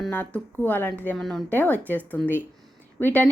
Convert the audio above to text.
తుక్కు అలాంటిది ఏమన్నా ఉంటే వచ్చేస్తుంది. వీటన్ని.